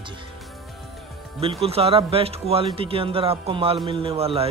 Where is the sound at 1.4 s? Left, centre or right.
Centre.